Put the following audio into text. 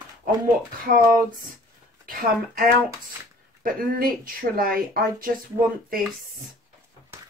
On what cards come out. But literally, I just want this.